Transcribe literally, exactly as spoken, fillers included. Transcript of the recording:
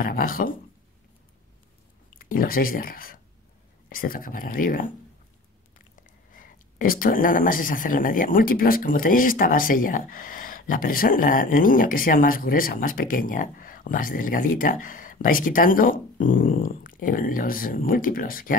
Para abajo y los seis de arroz. Este toca para arriba. Esto nada más es hacer la medida. Múltiplos, como tenéis esta base ya, la persona, la, el niño que sea más gruesa, más pequeña o más delgadita, vais quitando mmm, los múltiplos que